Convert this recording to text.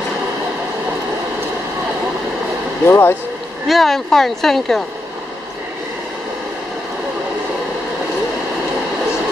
You're right. Yeah, I'm fine, thank you.